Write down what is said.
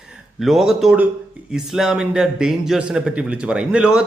ലോകത്തോട് ഇസ്ലാമിന്റെ ഡേഞ്ചേഴ്സിനെ പറ്റി വിളിച്ചു പറയാം. ഇന്ന് ലോകത്ത്.